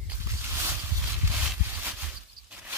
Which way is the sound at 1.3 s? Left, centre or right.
Right.